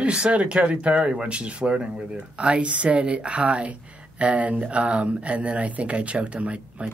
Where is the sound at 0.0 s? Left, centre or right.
Right.